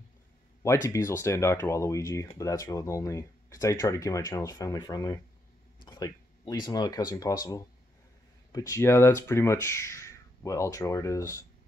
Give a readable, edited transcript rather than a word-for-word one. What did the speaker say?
YTPs will stand Dr. Waluigi, but that's really the only, because I try to keep my channels family friendly, like least amount of cussing possible. But yeah, that's pretty much what Ultra Alert is.